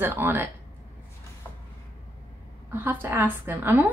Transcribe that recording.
On it. I'll have to ask them. I'm